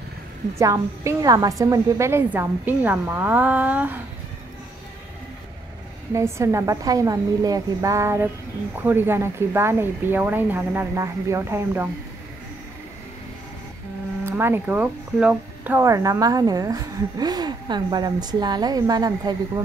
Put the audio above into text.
जाम्पिं लामासो मोनफैबायलै, जाम्पिं लामा। नै सोरनाबा टाइमा मिलायाखैबा आरो घरि गानाखैबा नै बेयाव नायनो हागोन आरोना, बेयाव टाइम दं। मा होनो बेखौ क्लक टावार ना मा होनो, आं बारा मिथिलालै मा नामथाय बेखौबो।